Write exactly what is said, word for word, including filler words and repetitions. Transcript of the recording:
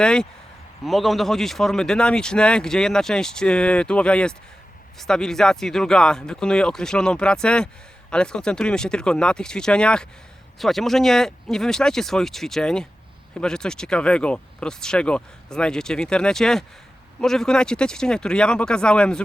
Mogą dochodzić formy dynamiczne, gdzie jedna część y, tułowia jest w stabilizacji, druga wykonuje określoną pracę, ale skoncentrujmy się tylko na tych ćwiczeniach. Słuchajcie, może nie, nie wymyślajcie swoich ćwiczeń, chyba że coś ciekawego, prostszego znajdziecie w internecie. Może wykonajcie te ćwiczenia, które ja Wam pokazałem.